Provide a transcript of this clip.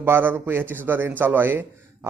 12 रुपये ह्याची सुद्धा रेंज चालू आहे.